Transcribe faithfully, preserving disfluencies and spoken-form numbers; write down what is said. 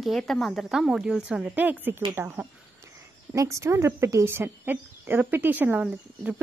ஏற்ற மாதிரி தான் மொடியூல்ஸ் வந்துட்டு எக்ஸிக்யூட் ஆகும். Next one repetition. ரிப்பிட்டேஷனில் வந்து.